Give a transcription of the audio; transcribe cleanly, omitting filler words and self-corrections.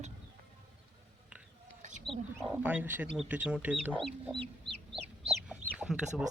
पाय कसे आहेत मोठेचे मोठे एकदम. कसं बस.